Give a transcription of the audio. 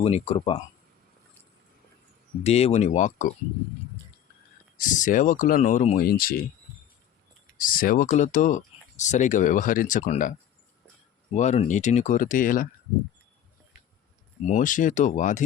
దేవుని కృప, దేవుని వాక్కు. సేవకుల నోరు మూయించి సేవకులతో సరిగా వ్యవహరించకుండా వారు నీటిని కోరితే ఎలా? మోషేతో.